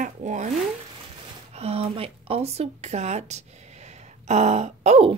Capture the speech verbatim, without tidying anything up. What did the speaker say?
That one. Um, I also got, uh, oh,